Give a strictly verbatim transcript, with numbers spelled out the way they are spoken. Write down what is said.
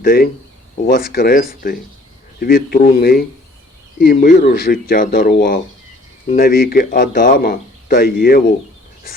День воскрес ти від труни і миру життя дарував, навіки Адама та Єву.